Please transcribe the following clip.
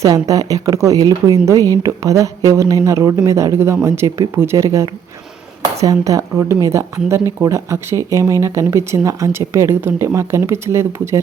శాంత ఎక్కడికో వెళ్ళిపోయిందో ఏంటో, పద ఎవరినైనా రోడ్డు మీద అడుగుదాం అని చెప్పి పూజారి గారు శాంత రోడ్డు మీద అందరినీ కూడా అక్షయ్ ఏమైనా కనిపించిందా అని చెప్పి అడుగుతుంటే మాకు కనిపించలేదు పూజారి.